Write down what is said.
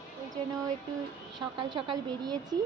ওই জন্য একটু সকাল সকাল বেরিয়েছি।